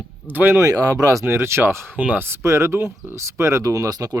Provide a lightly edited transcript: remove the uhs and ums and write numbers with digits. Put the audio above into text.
Двойной А-образний рычаг у нас спереду. Спереду у нас на кожному.